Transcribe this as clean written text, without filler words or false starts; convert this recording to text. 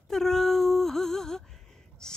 Rauhaa.